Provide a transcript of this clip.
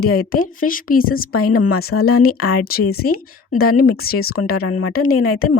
అయితే fish pieces పైన మసాలాని యాడ్ చేసి దాన్ని మిక్స్ చేసుకుంటారనమాట. నేనైతే.